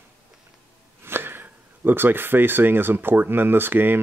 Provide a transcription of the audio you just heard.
Looks like facing is important in this game.